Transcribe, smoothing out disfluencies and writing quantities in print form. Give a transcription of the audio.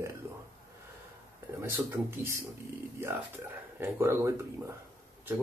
Bello. Ne ha messo tantissimo di after, è ancora come prima. C'è.